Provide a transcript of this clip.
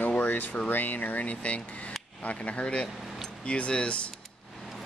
No worries for rain or anything. Not gonna hurt it. Uses